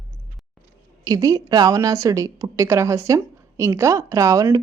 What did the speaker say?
ఇది రావణాసురుడి పుట్టిక రహస్యం. ఇంకా రావణుడి.